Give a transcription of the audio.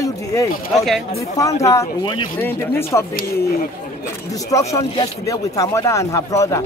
UDA. Okay. We found her in the midst of the destruction yesterday with her mother and her brother.